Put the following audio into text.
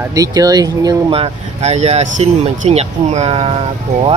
Đi chơi nhưng mà sinh nhật mà của.